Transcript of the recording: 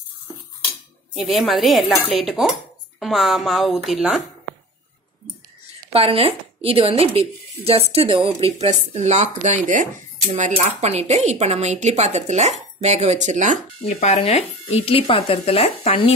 இதே மாதிரி எல்லா பிளேட்டுக்கும் மாவை ஊற்றிடலாம். பாருங்க, இது வந்து இப்படி ஜஸ்ட் இது இப்படி ப்ரெஸ் லாக் தான் இது. இந்த மாதிரி லாக் பண்ணிட்டு இப்போ நம்ம இட்லி பாத்திரத்தில் வேக வச்சிடலாம். இங்கே பாருங்க, இட்லி பாத்திரத்தில் தண்ணி.